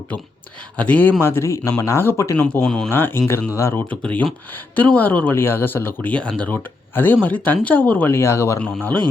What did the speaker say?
அதே மாதிரி நம்ம நாகப்பட்டினம் போகணுன்னா இங்கேருந்து தான் ரூட்டு பிரியும். திருவாரூர் வழியாக செல்லக்கூடிய அந்த ரூட். அதே மாதிரி தஞ்சாவூர் வழியாக வரணுன்னாலும்.